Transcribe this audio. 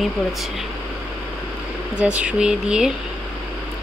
পড়েছে, জাস্ট শুয়ে দিয়ে।